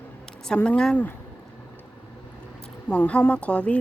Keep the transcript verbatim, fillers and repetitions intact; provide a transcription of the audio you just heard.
สำนักงาน หม้องเรามาขอวี